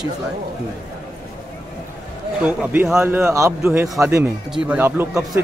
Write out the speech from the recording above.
तशरीफ़ लाए। तो अभी हाल आप जो है खादिम हैं जी भाई। आप लोग कब से?